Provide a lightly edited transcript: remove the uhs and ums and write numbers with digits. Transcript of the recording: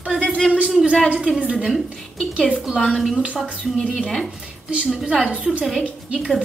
Patateslerimin dışını güzelce temizledim. İlk kez kullandığım bir mutfak süngeriyle dışını güzelce sürterek yıkadım.